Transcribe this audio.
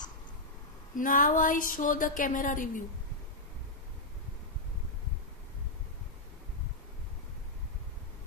Now I show the camera review.